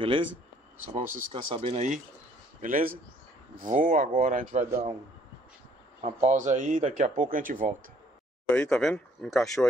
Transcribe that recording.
Beleza? Só pra vocês ficarem sabendo aí, beleza? Vou agora, a gente vai dar uma pausa aí, daqui a pouco a gente volta. Aí, tá vendo? Encaixou.